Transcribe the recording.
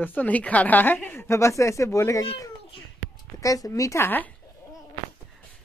दोस्तों नहीं खा रहा है, बस ऐसे बोलेगा कि तो कैसे मीठा है।